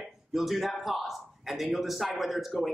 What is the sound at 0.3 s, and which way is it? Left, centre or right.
A man's voice, centre.